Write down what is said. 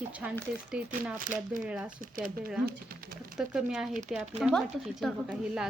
छान टेस्ट येते ना आपल्या भेळला, सुक्या भेळला. फक्त कमी आहे ते आपल्या मटकीची. बघा, ही लाल.